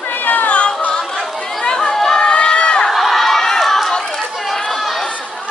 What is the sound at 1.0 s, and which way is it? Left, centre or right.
Chatter, centre.